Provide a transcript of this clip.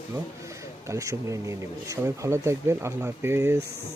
কালেকশনগুলো নিয়ে নেবেন। সবাই ভালো থাকবেন, আল্লাহ হাফেজ।